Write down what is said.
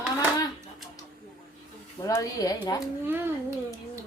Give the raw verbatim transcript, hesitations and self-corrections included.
มามามา บ่รอรี่เหรอนะ